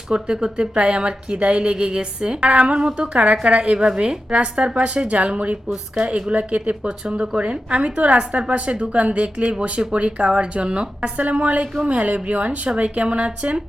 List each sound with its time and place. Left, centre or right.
0.1 s speech: right
11.2 s speech: right